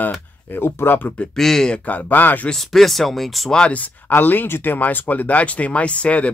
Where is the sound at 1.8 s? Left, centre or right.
Left.